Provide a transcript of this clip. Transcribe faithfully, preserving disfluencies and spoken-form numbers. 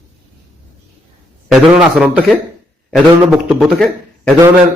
এ ধরনের আচরণ থেকে, এ ধরনের বক্তব্য থেকে, এ ধরনের।